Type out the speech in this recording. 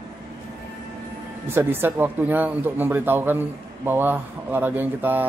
Bisa di set waktunya untuk memberitahukan bahwa olahraga yang kita